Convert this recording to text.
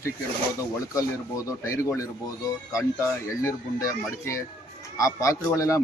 ಇರ್ಬೋದು, ಒಳಕಲ್ ಇರ್ಬೋದು, ಟೈರ್ಗಳಿರ್ಬೋದು, ಕಂಠ, ಎಳ್ನೀರು ಬುಂಡೆ, ಮಡಿಕೆ, ಆ ಪಾತ್ರೆಗಳೆಲ್ಲ.